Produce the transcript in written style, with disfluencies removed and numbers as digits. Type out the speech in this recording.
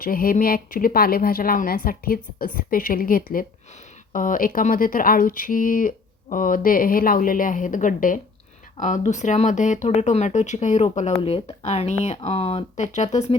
हे मी ॲक्च्युली पालेभाज्या लावण्यासाठीच स्पेशल घेतलेत. एकामध्ये तर आळूची हे लावलेले आहेत गड्डे, दुसऱ्यामध्ये थोडे टोमॅटोची काही रोपं लावली आहेत आणि त्याच्यातच मी.